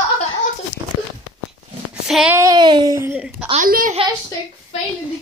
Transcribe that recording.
Fail. Alle #Fail in die